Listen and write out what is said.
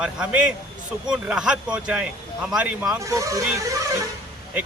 और हमें सुकून राहत पहुंचाएं। हमारी मांग को पूरी। एक।